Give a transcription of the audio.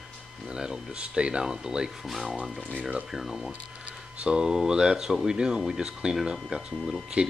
And then that'll just stay down at the lake from now on. Don't need it up here no more. So that's what we do. We just clean it up. We got some little kitty.